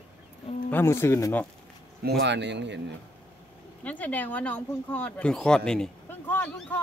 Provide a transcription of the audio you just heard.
ป้ามือซืนน่ะเนาะ เมื่อวานเนี่ยยังเห็นอยู่ งั้นแสดงว่าน้องเพิ่งคลอด เพิ่งคลอดนี่นี่ เพิ่งคลอดเพิ่งคลอด